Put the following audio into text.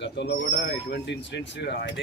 గతంలో కూడా ఎటువంటి ఇన్సిడెంట్స్ అదే.